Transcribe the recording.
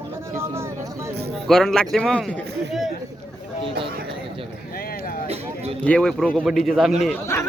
Current लागते मग. ये वय प्रो कबड्डीचे सामने.